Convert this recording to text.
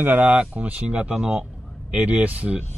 がら、この新型の LS。